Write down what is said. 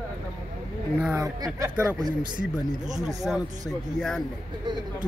Na kukutana kwenye msiba ni vizuri sana, tusaidiane.